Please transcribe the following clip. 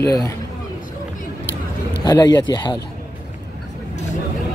على أي حال.